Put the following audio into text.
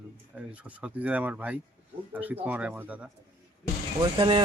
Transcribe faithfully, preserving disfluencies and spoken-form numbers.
এই স- সতীশ রায় আমার ভাই আর শীত কুমার রায় আমার দাদা। ওইখানে।